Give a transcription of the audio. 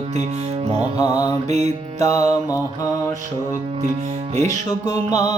মহাবিদ্যা মহাশক্তি, এসো গো মা।